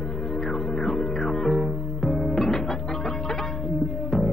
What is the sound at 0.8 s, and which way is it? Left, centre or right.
Music, centre.